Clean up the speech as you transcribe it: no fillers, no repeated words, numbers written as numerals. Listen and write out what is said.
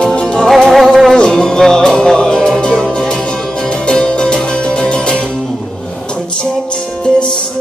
Of a heart. Protect this.